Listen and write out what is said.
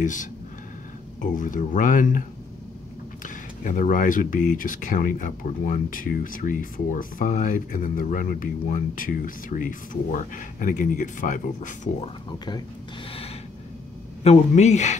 Over the run, and the rise would be just counting upward, 1, 2, 3, 4, 5, and then the run would be 1, 2, 3, 4, and again you get 5 over 4, okay? Now what may